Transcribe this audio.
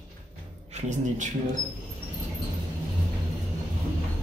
Schließen die Tür.